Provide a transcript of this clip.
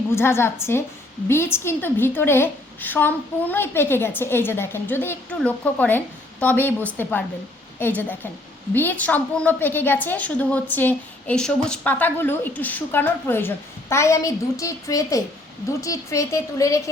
বোঝা যাচ্ছে বীজ কিন্তু ভিতরে সম্পূর্ণই পেকে গেছে। এই যে দেখেন, যদি একটু লক্ষ্য করেন তবেই বুঝতে পারবেন। এই যে দেখেন, বীজ সম্পূর্ণ পেকে গেছে, শুধু হচ্ছে এই সবুজ পাতাগুলো একটু শুকানোর প্রয়োজন। তাই আমি দুটি ট্রেতে তুলে রেখে।